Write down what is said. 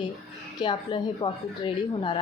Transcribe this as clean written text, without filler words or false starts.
की आपलं हे पॉकेट रेडी होणार.